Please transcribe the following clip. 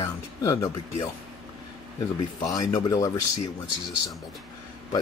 No big deal. It'll be fine. Nobody will ever see it once he's assembled. But